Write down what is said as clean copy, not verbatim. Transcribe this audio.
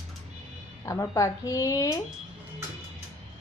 আমার পাখি।